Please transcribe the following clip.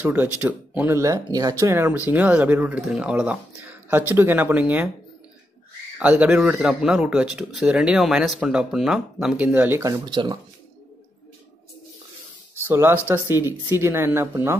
Root h2. ஒன்றும் இல்லை, நீங்கள் h1 என்ன கண்டுபிடிச்சிங்களோ அதுக்கு அப்படியே ரூட் எடுத்துருங்க, அவ்வளோதான். h2க்கு என்ன பண்ணுவீங்க? அதுக்கு அப்படியே ரூட் எடுத்துட்டோம் அப்படின்னா root h2. So இது ரெண்டையும் நம்ம மைனஸ் பண்ணிட்டோம் அப்படின்னா நமக்கு இந்த வேல்யூ கண்டுபிடிச்சிடலாம். ஸோ லாஸ்ட்டாக சிடி. சிடினா என்ன அப்படின்னா